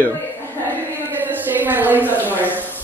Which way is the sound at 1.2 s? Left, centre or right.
Right.